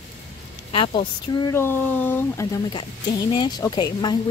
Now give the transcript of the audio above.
Apple strudel, and then we got Danish. Okay, my